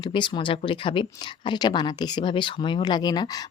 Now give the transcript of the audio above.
বেশ মজা করে খাবে। আর এটা বানাতে সেভাবে সময়ও লাগে না।